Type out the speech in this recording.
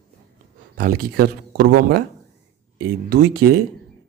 তাহলে কী করবো আমরা? এই 2কে